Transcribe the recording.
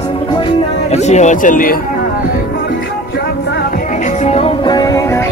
अच्छी हवा चल रही है।